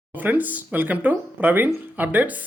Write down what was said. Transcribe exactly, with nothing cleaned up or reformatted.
Friends, welcome to Praveen Updates.